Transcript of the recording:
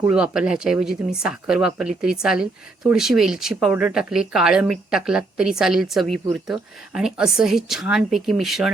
गूळ वापरला, ह्याच्याऐवजी तुम्ही साखर वापरली तरी चालेल. थोडीशी वेलची पावडर टाकली, काळं मीठ टाकलात तरी चालेल चवीपुरतं. आणि असं हे छानपैकी मिश्रण.